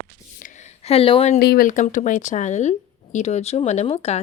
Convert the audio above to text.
Hello అండి, welcome to my channel. ఈరోజు మనము